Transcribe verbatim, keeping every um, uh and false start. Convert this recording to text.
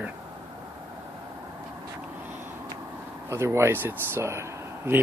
Otherwise, it's uh,